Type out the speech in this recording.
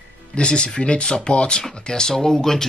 This is if you need support. Okay, so what we're going to